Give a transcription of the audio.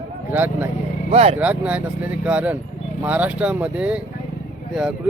ग्राहक नाही आहे. ग्राहक नाही नसल्याचे कारण महाराष्ट्रामध्ये कृषी.